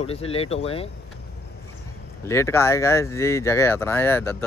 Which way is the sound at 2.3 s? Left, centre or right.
Centre.